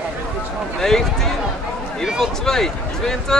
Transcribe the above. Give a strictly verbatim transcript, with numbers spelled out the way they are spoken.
negentien, in ieder geval twee, twintig.